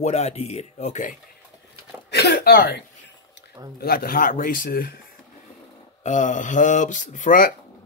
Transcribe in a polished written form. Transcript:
What I did. Okay. All right. I got the Hotracer hubs in front.